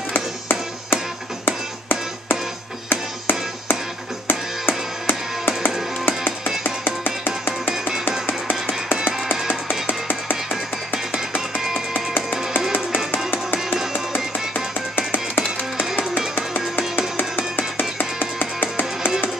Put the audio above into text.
(no speech)